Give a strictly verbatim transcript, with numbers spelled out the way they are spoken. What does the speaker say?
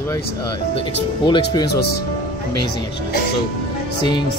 Otherwise, uh, the ex- whole experience was amazing actually. So seeing.